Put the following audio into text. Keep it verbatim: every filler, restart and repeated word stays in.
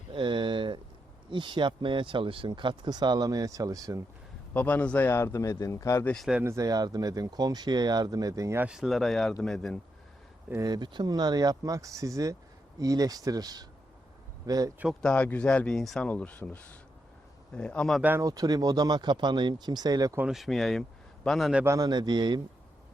E, iş yapmaya çalışın, katkı sağlamaya çalışın. Babanıza yardım edin, kardeşlerinize yardım edin, komşuya yardım edin, yaşlılara yardım edin. E, bütün bunları yapmak sizi iyileştirir ve çok daha güzel bir insan olursunuz. E, ama ben oturayım, odama kapanayım, kimseyle konuşmayayım, bana ne bana ne diyeyim.